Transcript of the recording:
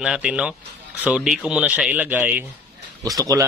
Natin, no? So di ko muna siya ilagay. Gusto ko lang.